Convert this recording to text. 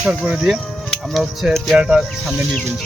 করে দিয়ে আমরা হচ্ছে পেয়ারাটা সামনে নিয়ে যাই।